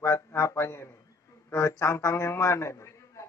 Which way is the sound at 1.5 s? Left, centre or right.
Left.